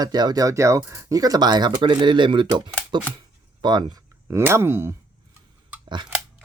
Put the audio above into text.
แจ๋วแจ๋วแจ๋วนี่ก็สบายครับแล้วก็เล่นได้เรื่อยๆไม่รู้จบปุ๊บ ป้อนง่ำ อ่ะ